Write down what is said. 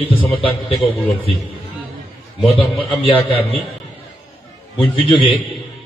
Te sama tànk tegoogul woon fii. Moo tax ma am yaakaar ni buñ fi jógee.